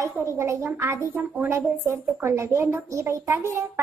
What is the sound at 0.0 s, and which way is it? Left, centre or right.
A woman's voice, right.